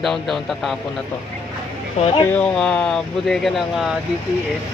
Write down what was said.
Down, down, tatapon na to. So ito yung bodega ng DPS.